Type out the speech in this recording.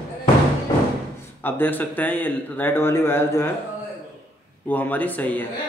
आप देख सकते हैं ये रेड वाली वायर जो है वो हमारी सही है।